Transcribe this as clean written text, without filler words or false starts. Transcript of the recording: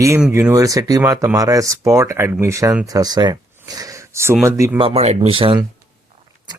Deemed યુનિવર્સિટીમાં તમારે spot admission થશે. સુમનદીપમાં પણ એડમિશન.